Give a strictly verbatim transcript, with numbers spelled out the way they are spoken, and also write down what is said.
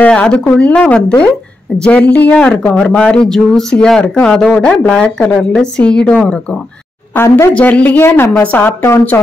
அதுக்குள்ளே வந்து ஜெல்லியாக இருக்கும், ஒரு மாதிரி ஜூஸியாக இருக்கும். அதோட பிளாக் கலரில் சீடும் இருக்கும். அந்த ஜெல்லியை நம்ம சாப்பிட்டோன்னு சொ.